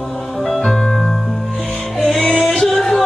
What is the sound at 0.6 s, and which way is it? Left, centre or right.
Keyboard, centre.